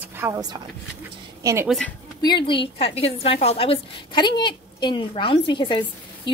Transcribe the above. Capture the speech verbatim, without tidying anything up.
How I was taught. And it was weirdly cut because it's my fault. I was cutting it in rounds because I was